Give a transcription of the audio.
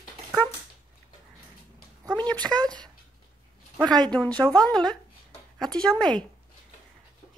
Kom. Kom je niet op schoot? Wat ga je doen? Zo wandelen? Gaat hij zo mee?